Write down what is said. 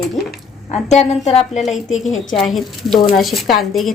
आणि त्यानंतर आपल्याला इथे घ्यायचे आहेत दोन असे कांदे.